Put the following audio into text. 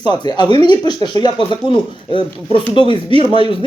А ви мені пишете, що я по закону про судовий збір маю.